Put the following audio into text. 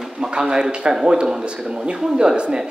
考える機会も多いと思うんですけども、日本ではですね。